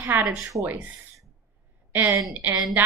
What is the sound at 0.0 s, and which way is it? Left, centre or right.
Speech, right.